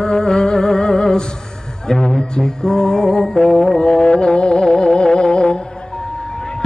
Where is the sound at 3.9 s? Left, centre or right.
Left.